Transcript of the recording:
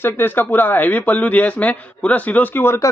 सकते हैं इसका पूरा हैवी पल्लू दिया है इसमें, पूरा सिरोस्की वर्क का।